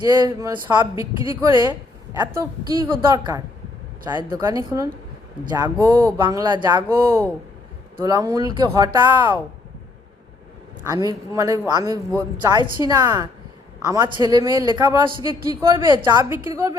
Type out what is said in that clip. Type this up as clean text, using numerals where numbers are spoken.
যে মানে সব বিক্রি করে এত কী দরকার, চায়ের দোকানই খুলুন। জাগো বাংলা জাগো, তৃণমূলকে হটাও। আমি চাইছি না আমার ছেলে মেয়ে লেখাপড়া শিখে কী করবে, চা বিক্রি করবে।